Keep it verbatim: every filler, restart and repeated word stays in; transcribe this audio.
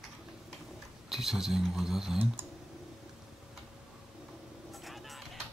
Die sollte irgendwo da sein.